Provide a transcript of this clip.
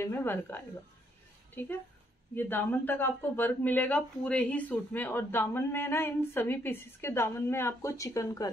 में वर्क आएगा, ठीक है। ये दामन तक आपको वर्क मिलेगा पूरे ही सूट में। और दामन में ना, इन सभी पीसेस के दामन में आपको चिकनकारी।